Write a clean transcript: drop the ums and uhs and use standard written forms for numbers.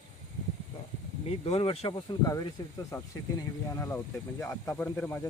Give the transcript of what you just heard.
मी 2 वर्षापासून कावेरी सीडचं 703 हे बियाणं लावतोय. म्हणजे आत्तापर्यंत माझ्या.